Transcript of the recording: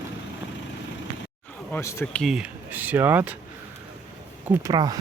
Ось такий Seat Cupra.